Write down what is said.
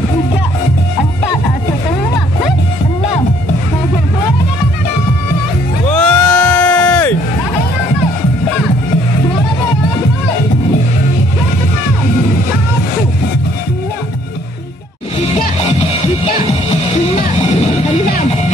Tiga, empat, asik, lima, enam, tujuh. Suaranya mana nih? Woi. Tangannya angkat. Suaranya yang semangat. Siap depan. Satu, dua, tiga, empat, lima, enam.